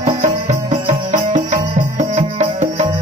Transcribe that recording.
(no speech)